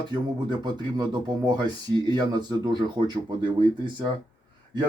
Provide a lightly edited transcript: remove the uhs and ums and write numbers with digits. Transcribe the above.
Йому буде потрібна допомога Сі, і я на це дуже хочу подивитися. Я